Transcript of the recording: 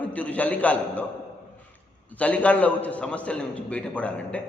చలికాలంలో వచ్చే సమస్యల నుంచి బయటపడాలంటే.